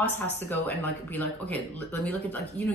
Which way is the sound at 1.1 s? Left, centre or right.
Centre.